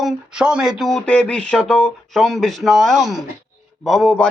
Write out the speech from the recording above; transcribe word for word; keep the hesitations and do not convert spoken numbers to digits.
সমেতু তে বিশ্বত সংবিষ্ণায়ম ভব।